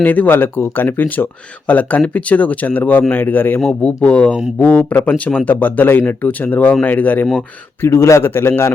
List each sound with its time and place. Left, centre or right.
0.0 s speech: left
3.7 s speech: left
7.8 s a man's voice: left